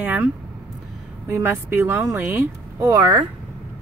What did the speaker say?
We must be lonely, or